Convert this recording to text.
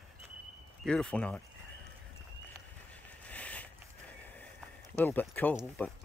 Beautiful night. A little bit cool, but